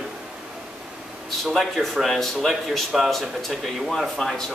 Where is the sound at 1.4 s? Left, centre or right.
Centre.